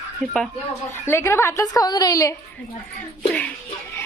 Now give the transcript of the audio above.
हे पा, लेकरं भातच खाऊन राहिले.